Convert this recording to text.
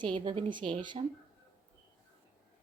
ചെയ്തതിന് ശേഷം.